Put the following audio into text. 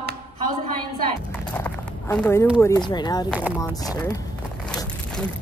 How's it high inside? I'm going to Woody's right now to get a Monster.